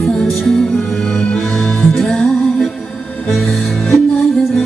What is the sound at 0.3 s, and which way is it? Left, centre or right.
Music, centre.